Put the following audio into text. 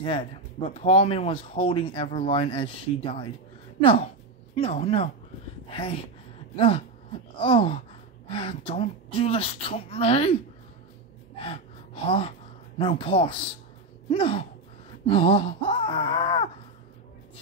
Dead, but Paulman was holding Everline as she died. No, no, no. Hey, no, oh, don't do this to me. Huh? No, pause. No, no. Ah.